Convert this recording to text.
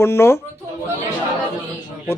পূর্ণ।